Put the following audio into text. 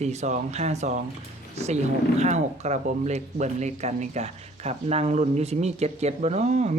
42 52 46 56 ครับผมเลขเบิ้ลเลขกันนี่กะครับนั่งรุ่นอยู่สิมี77บ่เนาะ